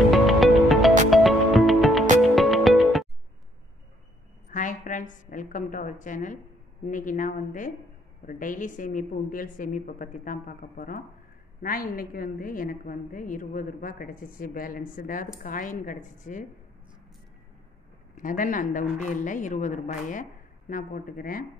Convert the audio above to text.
Hi friends, welcome to our channel. இன்றைக்கி நான் வந்து ஒரு டெய்லி சேமிப்பு, உண்டியல் சேமிப்பை பற்றி தான் பார்க்க போகிறோம். நான் இன்றைக்கி வந்து எனக்கு வந்து 20 ரூபாய் கிடச்சிச்சு பேலன்ஸ், அதாவது காயின் கிடச்சிச்சு. அதை நான் அந்த உண்டியலில் 20 ரூபாயை நான் போட்டுக்கிறேன்.